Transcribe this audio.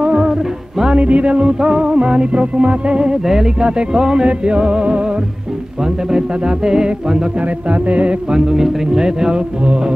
Mani di velluto, mani profumate, delicate come fior. Quante brezza date quando accarezzate, quando mi stringete al cuore.